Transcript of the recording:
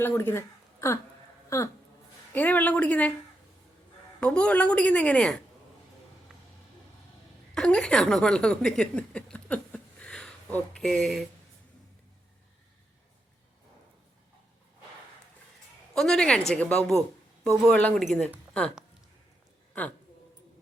വെള്ളം കുടിക്കുന്നത്? ആ ആ എങ്ങനെ വെള്ളം കുടിക്കുന്നേ? ബൊബു വെള്ളം കുടിക്കുന്നത് എങ്ങനെയാ? അങ്ങനെയാണോ വെള്ളം കുടിക്കുന്നത്? ഓക്കേ, ഒന്നുകൂടി കാണിച്ചേക്ക്. ബബു ബബു വെള്ളം കുടിക്കുന്നത്. ആ ആ.